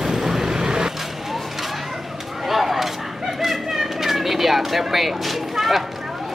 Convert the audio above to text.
Ini dia tempe.